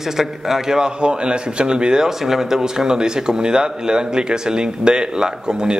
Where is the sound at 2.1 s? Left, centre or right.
Centre.